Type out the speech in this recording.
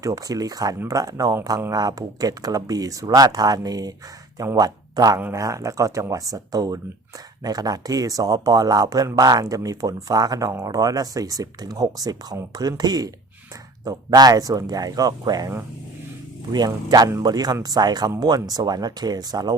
จวบคีรีขันธ์ระนองพังงาภูเก็ตกระบี่สุราษฎร์ธานี จังหวัดตรังนะฮะและก็จังหวัดสตูล ในขณะที่สปลาวเพื่อนบ้านจะมีฝนฟ้าคะนอง40%ถึง60%ของพื้นที่ ตกได้ส่วนใหญ่ก็แขวง เวียงจันทร์บริคำไซคำม่วนสวรรณเขตสาร